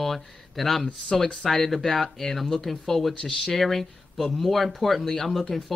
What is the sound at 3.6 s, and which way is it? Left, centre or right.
Speech, centre.